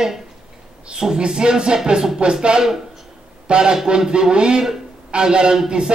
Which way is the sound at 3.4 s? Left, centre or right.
Right.